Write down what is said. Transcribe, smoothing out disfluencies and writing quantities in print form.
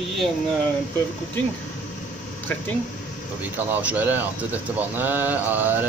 Gi en prøvekoking. Trekking. Og vi kan avsløre at dette vannet er